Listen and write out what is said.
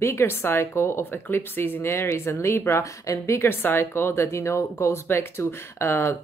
Bigger cycle of eclipses in Aries and Libra, and bigger cycle that, you know, goes back to